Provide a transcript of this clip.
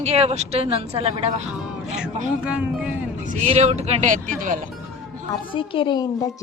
ಅಷ್ಟು ಅನ್ಸಲ್ಲ ಬಿಡವ. ಶಿವಗಂಗೆ. ಸೀರೆ ಉಟ್ಕೊಂಡೆ ಹತ್ತಿದ್ವಲ್ಲ. ಅರಸೀಕೆರೆಯಿಂದ.